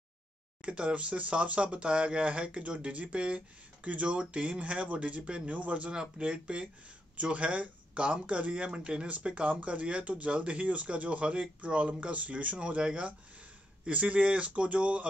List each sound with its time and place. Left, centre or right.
0.6 s speech: right
5.9 s speech: right
7.2 s speech: right
9.3 s speech: right